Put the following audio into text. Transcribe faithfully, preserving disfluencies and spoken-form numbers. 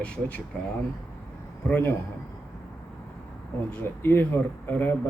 Що чи пеан про нього. Отже, Ігор Реба.